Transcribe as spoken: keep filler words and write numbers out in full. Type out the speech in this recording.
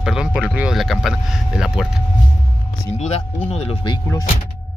Perdón por el ruido de la campana de la puerta. Sin duda, uno de los vehículos.